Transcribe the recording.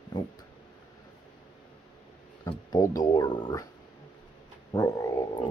Nope. A Boldore.